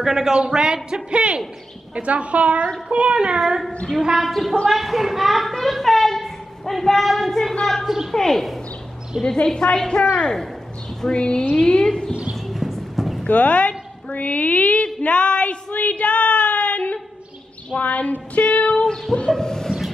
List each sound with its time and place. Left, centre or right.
0.0 s speech: centre
0.8 s a woman's voice: right
3.3 s speech: centre
4.2 s a woman's voice: centre
7.8 s speech: centre
8.1 s speech: centre
9.2 s speech: left
11.1 s speech: left
12.4 s clip-clop: centre
13.3 s a woman's voice: left
15.0 s a sound: left
17.7 s a woman's voice: left
18.4 s music: left
19.3 s speech: centre